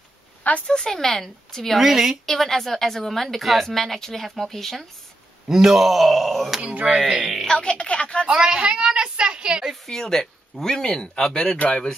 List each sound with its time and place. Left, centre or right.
0.4 s a sound: left
0.7 s speech: centre
1.8 s speech: centre
2.2 s a woman's voice: centre
5.5 s a woman's voice: centre
6.7 s speech: right
7.0 s speech: centre
7.4 s speech: left
8.3 s a woman's voice: right
9.8 s a man's voice: centre